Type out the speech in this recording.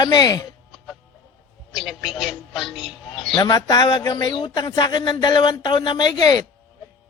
Kami. Pinagbigyan kami. Na matawag ang may utang sa akin ng 2 taon na mahigit.